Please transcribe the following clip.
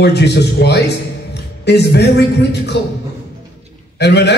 Lord Jesus Christ is very critical. And when